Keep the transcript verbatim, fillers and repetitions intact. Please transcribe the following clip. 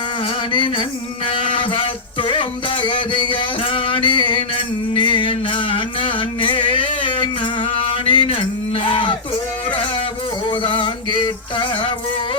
நானே நன்னா. தத்தோம் தகதிக. நானே நன்னே நானே நானே நன்னா. தூரவோதான் கிட்டவோ.